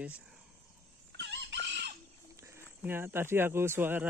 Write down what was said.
Ini tadi aku suara.